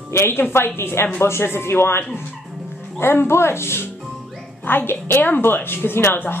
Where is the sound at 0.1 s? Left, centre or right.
Left.